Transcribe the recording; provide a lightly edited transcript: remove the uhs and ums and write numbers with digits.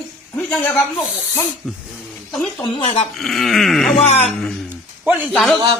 มีอย่างเดียวครับ มันต้องมีต้มหน่อยครับ เพราะว่าคนอีสาน ว่า